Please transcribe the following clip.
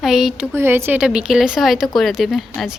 এইটুকু হয়েছে, এটা বিকেলে এসে হয়তো করে দেবে আজ।